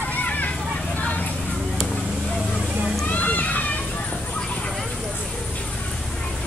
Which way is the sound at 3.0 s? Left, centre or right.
Left.